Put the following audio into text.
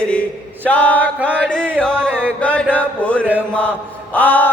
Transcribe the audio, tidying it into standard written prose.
સાખડીઓ ગઢપુરમાં. આ.